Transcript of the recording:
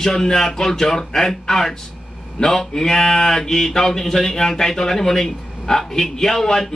Culture and Arts, no, nga gitawag ni unsa ni ang title ani mo ning Higyawan.